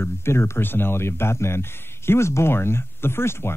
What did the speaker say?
Bitter personality of Batman. He was born, the first one.